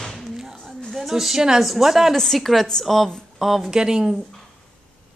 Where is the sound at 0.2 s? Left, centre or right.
Centre.